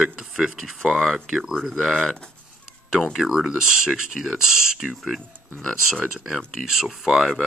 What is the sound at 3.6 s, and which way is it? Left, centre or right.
Speech, centre.